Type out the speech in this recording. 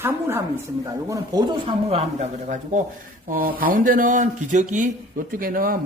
사물함이 있습니다. 요거는 보조 사물함이라 그래가지고 가운데는 기저귀, 요쪽에는.